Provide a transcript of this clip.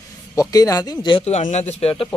ପକେଇ ନାହାନ୍ତି, ଯେହେତୁ ଆଣିନାହାନ୍ତି ସ୍ପେୟାରଟା।